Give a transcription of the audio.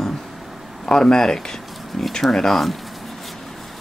automatic when you turn it on.